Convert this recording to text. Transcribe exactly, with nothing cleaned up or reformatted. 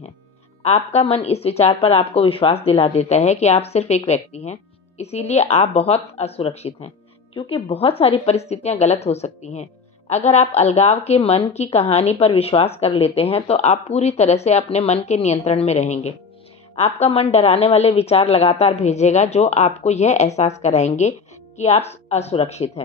हैं। आपका मन इस विचार पर आपको विश्वास दिला देता है कि आप सिर्फ एक व्यक्ति हैं, इसीलिए आप बहुत असुरक्षित हैं, क्योंकि बहुत सारी परिस्थितियां गलत हो सकती हैं। अगर आप अलगाव के मन की कहानी पर विश्वास कर लेते हैं तो आप पूरी तरह से अपने मन के नियंत्रण में रहेंगे। आपका मन डराने वाले विचार लगातार भेजेगा जो आपको यह एहसास कराएंगे कि आप असुरक्षित हैं।